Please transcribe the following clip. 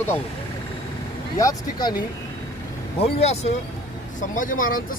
आहोत. याच ठिकाणी भव्य असं संभाजी महाराजांचं.